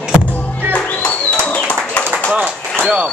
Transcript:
Stop. Job.